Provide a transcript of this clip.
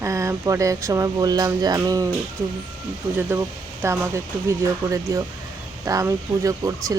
পরে এক সময় বললাম যে আমি একটু পুজো দেবো, তা আমাকে একটু ভিডিও করে দিও। তা আমি পুজো করছিলাম।